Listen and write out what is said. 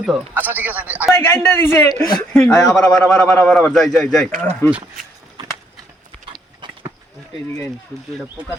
আচ্ছা ঠিক আছে। ভাই গাইন্দা দিছে। আয়, আবার আবার আবার আবার আবার আবার যাই যাই যাই। এদিকে সূর্যটা পোকা।